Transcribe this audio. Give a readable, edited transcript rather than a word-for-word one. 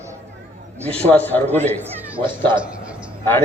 विश्वास हरगुले वस्ताद. आणि.